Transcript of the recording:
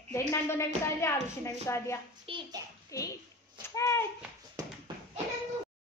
देख, नंदू ने भी कर लिया, आरुषि ने भी कर दिया। ठीक है। ठीक है।